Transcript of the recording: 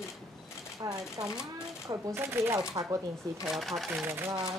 咁佢本身自己有拍過電視劇，有拍電影啦。